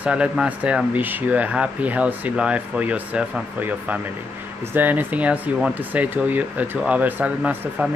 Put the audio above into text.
Saladmaster and wish you a happy, healthy life for yourself and for your family. Is there anything else you want to say to our Saladmaster family?